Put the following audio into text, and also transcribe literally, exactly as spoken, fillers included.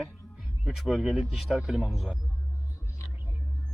üç bölgeli dijital klimamız var.